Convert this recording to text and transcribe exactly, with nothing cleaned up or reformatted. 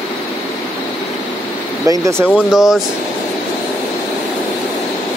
veinte segundos.